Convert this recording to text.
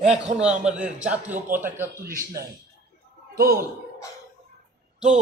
এখনো আমাদের জাতীয় পতাকা তুলিস নাই, তোল। তোল।